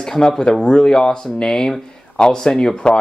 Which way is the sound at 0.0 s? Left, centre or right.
Centre.